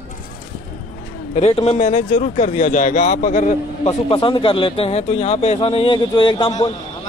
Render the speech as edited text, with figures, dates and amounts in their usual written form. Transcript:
Rate में manage जरूर कर दिया जाएगा। आप अगर पशु पसंद कर लेते हैं तो यहाँ पे ऐसा नहीं है कि जो एकदम बोल।